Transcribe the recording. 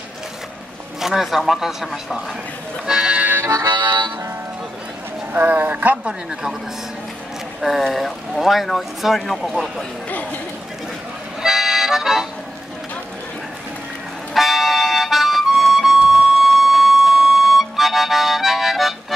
お姉さんお待たせしました。カントリーの曲です。お前の偽りの心という。